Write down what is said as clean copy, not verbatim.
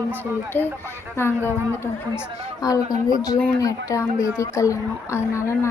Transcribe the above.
சொல்லிட்டு நாங்கள் வந்துட்டோம் ஃப்ரெண்ட்ஸ். அவளுக்கு வந்து ஜூன் 8ஆம் தேதி கல்யாணம். அதனால்.